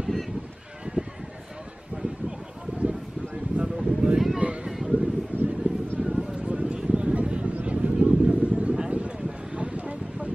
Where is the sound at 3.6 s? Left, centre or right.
Centre.